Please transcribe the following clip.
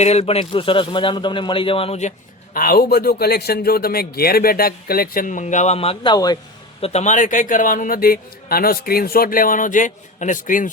પણ એટલું સરસ મજાનું તમને મળી જવાનું છે. આવું બધું કલેક્શન જો તમે ઘેર બેઠા કલેક્શન મંગાવવા માંગતા હોય તો તમારે કંઈ કરવાનું નથી, આનો સ્ક્રીનશોટ લેવાનો છે અને સ્ક્રીન.